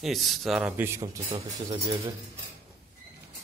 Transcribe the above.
Nic, z arabiśką to trochę się zabierze.